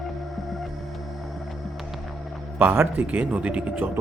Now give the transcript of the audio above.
পাহাড় থেকে নদীটিকে যত